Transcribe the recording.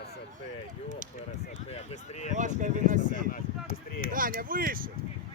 Ёпрст, быстрее. Ножкой выноси. Быстрее. Даня, выше.